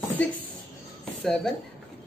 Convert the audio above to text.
6, 7.